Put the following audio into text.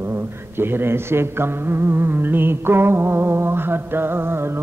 चेहरे से कमली को हटा।